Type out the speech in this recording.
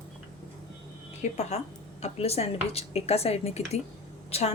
हे पहा, आपलं सँडविच एका साईडने किती छान.